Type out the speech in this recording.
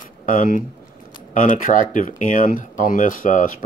unattractive end on this